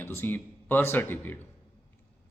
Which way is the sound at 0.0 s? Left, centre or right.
Left.